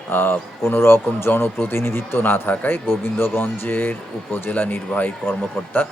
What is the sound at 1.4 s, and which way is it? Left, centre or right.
Speech, left.